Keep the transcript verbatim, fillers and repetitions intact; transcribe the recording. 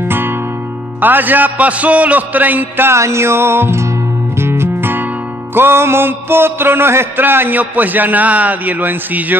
Allá pasó los treinta años, como un potro no es extraño, pues ya nadie lo ensilló.